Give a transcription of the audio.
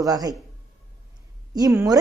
வகை. இம்முறை.